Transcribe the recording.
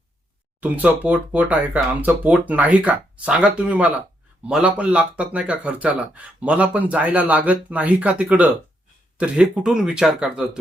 तुमचं पोट पोट आहे का? आमचं पोट नाही का? सांगा तुम्ही मला. मला पण लागतात नाही का खर्चाला? मला पण जायला लागत नाही का तिकडं? तर हे कुठून विचार करतात?